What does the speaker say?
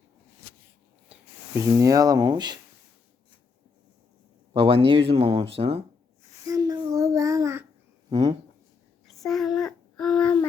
Üzüm niye alamamış? Baban niye üzüm almamış sana? Sana Obama. Hı? Sana Obama.